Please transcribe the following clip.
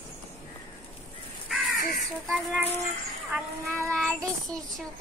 శిశు అంగన్వాడీ శిశు.